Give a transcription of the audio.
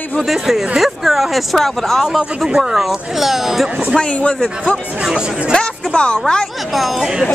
Who this is. This girl has traveled all over the world. Hello. Playing, was it football, basketball, right? Football.